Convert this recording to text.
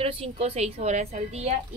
5 o 6 horas al día.